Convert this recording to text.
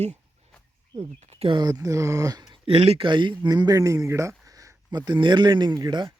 ಎಳ್ಳಿಕಾಯಿ, ನಿಂಬೆಹಣ್ಣಿನ ಗಿಡ ಮತ್ತು ನೇರಳೆಹಣ್ಣಿನ ಗಿಡ.